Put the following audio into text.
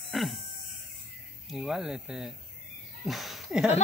Igual.